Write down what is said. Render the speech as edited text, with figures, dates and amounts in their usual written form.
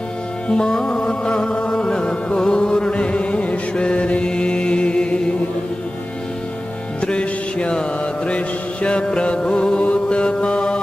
मातान्नपूर्णेश्वरी। दृश्यादृश्य प्रभूत।